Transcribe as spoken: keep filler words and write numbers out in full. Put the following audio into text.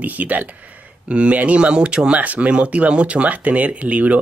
Digital. Me anima mucho más, me motiva mucho más tener el libro.